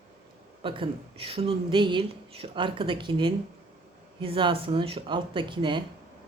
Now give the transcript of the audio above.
Bakın şunun değil, şu arkadakinin hizasının şu alttakine.